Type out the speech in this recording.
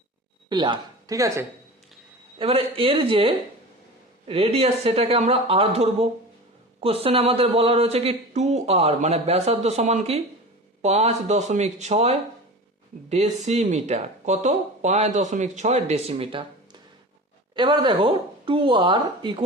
Pillar, ঠিক আছে? এবারে এর যে রেডিয়াস, সেটাকে আমরা আর ধরবো। কোশ্চেনে আমাদের বলা রয়েছে কি 2R, মানে ব্যাসার্ধ সমান কি 5.6 ডেসিমিটার। কত? 5.6 ডেসিমিটার। এবার দেখো, 2R।